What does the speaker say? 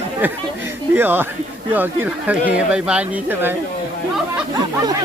พี่อ๋อคิดว่าเฮใบไม้นี้ใช่ไหม